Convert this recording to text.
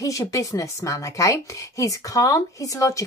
He's your businessman, okay? He's calm, he's logical.